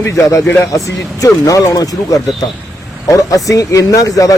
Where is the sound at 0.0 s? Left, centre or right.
Left.